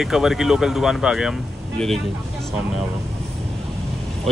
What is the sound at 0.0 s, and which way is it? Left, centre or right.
Speech, centre.